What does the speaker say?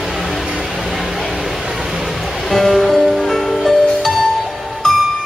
(no speech)